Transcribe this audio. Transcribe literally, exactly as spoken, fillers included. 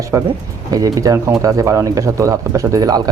পাবে। এই যে বিজারণ ক্ষমতা আছে, পারমাণবিক ব্যাসার্ধ, ধাতব ব্যাসার্ধ, এগুলো।